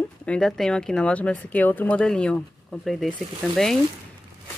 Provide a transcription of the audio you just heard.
Eu ainda tenho aqui na loja, mas esse aqui é outro modelinho, ó. Comprei desse aqui também.